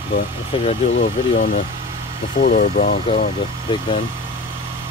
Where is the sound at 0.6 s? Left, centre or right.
Left.